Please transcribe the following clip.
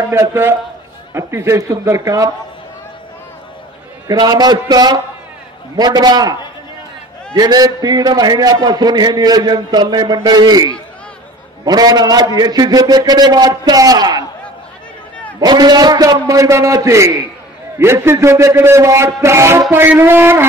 आणण्याचं अतिशय सुंदर काम. ग्रामस्थ मुंढवा गेले 3 महिन्यापासून हे नियोजन चाललंय मंडळी, म्हणून आज यशस्वीतेकडे वाटचाल, मुंढव्याच्या मैदानाची यशस्वीतेकडे वाटचाल. पैलवान.